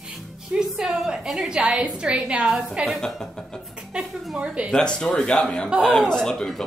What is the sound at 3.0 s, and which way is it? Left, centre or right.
Speech, centre.